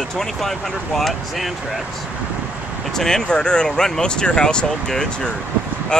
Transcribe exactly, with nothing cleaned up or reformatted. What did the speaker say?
The twenty-five hundred watt Xantrex. It's an inverter. It'll run most of your household goods, your